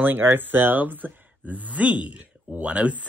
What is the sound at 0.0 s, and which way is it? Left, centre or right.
Speech, right.